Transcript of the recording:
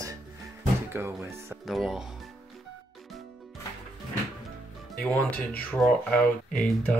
To go with the wall. You want to draw out a